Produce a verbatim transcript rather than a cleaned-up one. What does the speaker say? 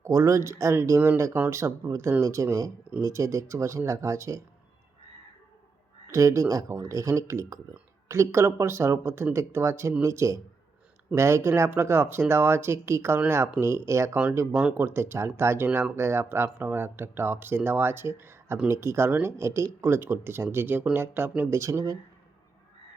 Close and demand account সর্বপ্রথম নিচে নিচে দেখতে পাচ্ছেন লেখা আছে ট্রেডিং অ্যাকাউন্ট, এখানে ক্লিক করবেন। ক্লিক করার পর সর্বপ্রথম দেখতে পাচ্ছেন নিচে বা এখানে আপনাকে অপশান দেওয়া আছে কী কারণে আপনি এই অ্যাকাউন্টটি বন্ধ করতে চান, তার জন্য আমাকে আপনার একটা একটা অপশান দেওয়া আছে আপনি কী কারণে এটি ক্লোজ করতে চান, যে যে কোনো একটা আপনি বেছে নেবেন।